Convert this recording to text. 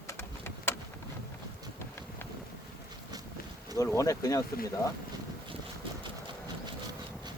이걸 원액 그냥 씁니다.